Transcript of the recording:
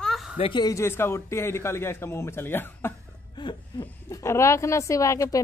देखिए ये जो इसका उट्टी है निकल गया, इसका मुंह में चल गया। रख ना सिवा के।